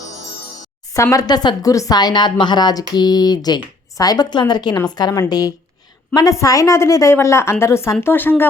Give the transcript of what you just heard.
సమర్థ సద్గురు సాయినాథ్ మహారాజ్కి జై. సాయి భక్తులందరికీ నమస్కారం అండి. మన సాయినాథుని దయ వల్ల అందరూ సంతోషంగా